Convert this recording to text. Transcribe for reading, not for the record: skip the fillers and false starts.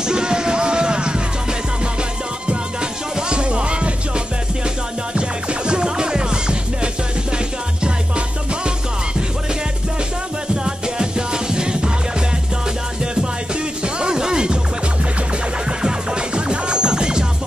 Disrespect and try for the marker. Wanna get better, we start get up. I get better than the fight each other. Jump, we come, jump like a.